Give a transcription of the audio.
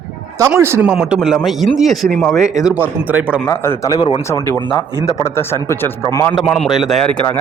Tamil cinema மட்டும் இல்லாமல் இந்திய சினிமாவே எதிர்பார்க்கும் திரைப்படம்னா அது தலைவர் 171 தான். இந்த படத்தை சன் பிக்சர்ஸ் பிரம்மாண்டமான முறையில் தயாரிக்கிறாங்க.